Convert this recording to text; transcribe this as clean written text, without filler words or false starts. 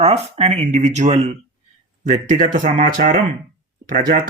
Of an individual. వ్యక్తిగత సమాచారం ప్రజా.